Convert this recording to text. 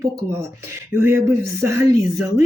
Поклала. Його якби взагалі залишити.